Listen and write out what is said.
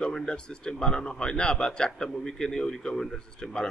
রিকমেন্ডার system বানানো হয় না, বা চারটা মুভিকে নিয়েও রিকমেন্ডার সিস্টেম বানানো।